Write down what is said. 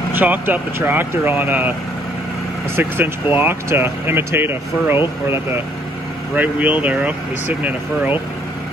Chalked up the tractor on a 6-inch block to imitate a furrow, or that the right wheel there is sitting in a furrow.